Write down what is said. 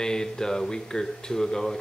Made a week or two ago. I